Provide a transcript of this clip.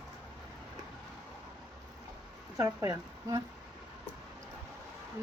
Sarap kaya.